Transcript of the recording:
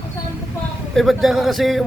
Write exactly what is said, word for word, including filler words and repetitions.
Saan po pa ako? Eh, ba't diyan ka kasi?